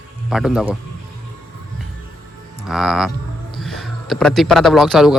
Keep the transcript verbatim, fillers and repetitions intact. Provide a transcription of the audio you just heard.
पाठवून दाखव. हा, तर प्रतीक पण आता ब्लॉग चालू.